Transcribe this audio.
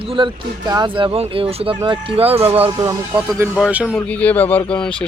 ওষুধগুলোর কি কাজ এবং এই ওষুধ আপনারা কিভাবে ব্যবহার করবেন এবং কতদিন বয়সের মুরগিকে ব্যবহার করবেন সে